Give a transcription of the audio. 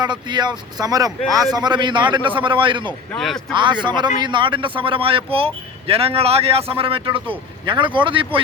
നടത്തിയ സമരം, ആ സമരം ഈ നാടിന്റെ സമരമായിരുന്നു. ആ സമരം ഈ നാടിന്റെ സമരമായപ്പോ ജനങ്ങളാകെ ആ സമരം ഏറ്റെടുത്തു. ഞങ്ങൾ കോടതിയിൽ പോയി.